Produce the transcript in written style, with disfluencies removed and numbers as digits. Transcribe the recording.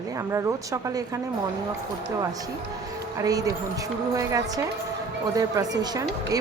আমরা রোজ সকালে এখানে মর্নিং ওয়াক করতেও আসি। আর এই দেখুন শুরু হয়ে গেছে ওদের প্রসেশন। এই।